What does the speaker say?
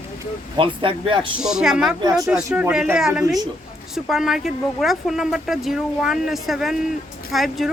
False থাকবে 100। শ্যামা cloth store, railway Alamin super market, Bogura. Phone নাম্বারটা 01750।